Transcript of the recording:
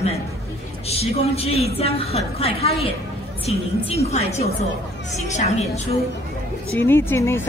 们，时光之翼将很快开演，请您尽快就座，欣赏演出。 चीनी चीनी।